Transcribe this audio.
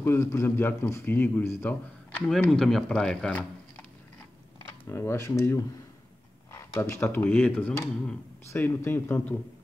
Coisas, por exemplo, de action figures e tal, não é muito a minha praia, cara. Eu acho meio, sabe, estatuetas, eu não sei, não tenho tanto.